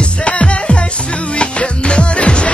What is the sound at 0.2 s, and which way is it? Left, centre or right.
Music, left.